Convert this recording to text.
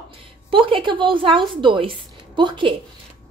Por que que eu vou usar os dois? Porque